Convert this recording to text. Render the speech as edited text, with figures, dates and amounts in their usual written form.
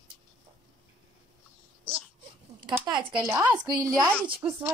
Катать коляску и лялечку свою.